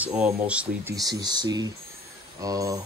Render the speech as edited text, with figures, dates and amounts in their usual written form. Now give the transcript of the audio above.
All mostly DCC.